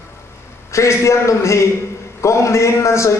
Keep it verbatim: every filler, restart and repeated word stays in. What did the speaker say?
Christian nun hi kong nin nan soi.